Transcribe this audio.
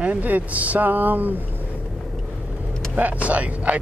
And it's, that's I